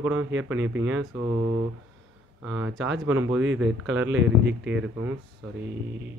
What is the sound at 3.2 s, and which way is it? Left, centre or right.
Speech, right.